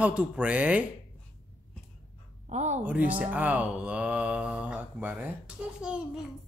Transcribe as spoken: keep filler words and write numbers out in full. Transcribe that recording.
How to pray? Oh. How do you say Allah Akbar, eh?